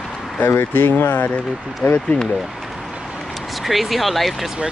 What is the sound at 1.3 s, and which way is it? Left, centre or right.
Speech, left.